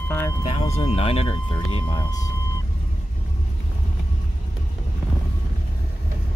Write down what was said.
5,938 miles.